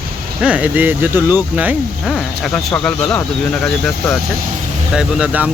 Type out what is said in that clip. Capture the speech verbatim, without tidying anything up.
হ্যাঁ, এদের যেহেতু লোক নাই, হ্যাঁ, এখন সকালবেলা হয়তো বিভিন্ন কাজে ব্যস্ত আছে, তাই বন্ধুরা দাম।